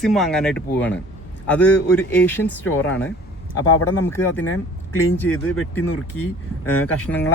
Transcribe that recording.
വാങ്ങാനായിട്ട് പോവുകയാണ്. അത് ഒരു ഏഷ്യൻ സ്റ്റോറാണ്. അപ്പോൾ അവിടെ നമുക്ക് അതിനെ ക്ലീൻ ചെയ്ത് വെട്ടി നുറുക്കി കഷ്ണങ്ങളാക്കി.